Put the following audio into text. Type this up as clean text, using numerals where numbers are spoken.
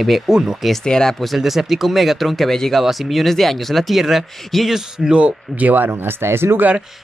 MB1, que este era pues el Decepticon Megatron que había llegado hace millones de años a la Tierra y ellos lo llevaron hasta ese lugar.